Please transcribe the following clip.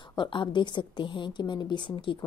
और आप देख सकते हैं कि मैंने बेसन की